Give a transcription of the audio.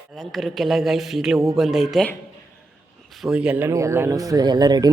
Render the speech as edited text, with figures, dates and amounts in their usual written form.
ಅಲಂಕಾರಕ್ಕೆಲ್ಲ guys ಈಗಲೇ ಹೂ ಬಂದೈತೆ. So ಈಗೆಲ್ಲನೂ ಎಲ್ಲ ರೆಡಿ.